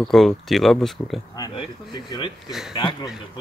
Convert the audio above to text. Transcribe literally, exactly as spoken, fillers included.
Kol tyla bus kokia. Ai, nu, tai, tai gerai, tai background.